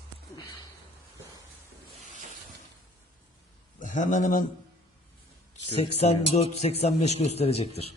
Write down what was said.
Hemen hemen 84-85 gösterecektir.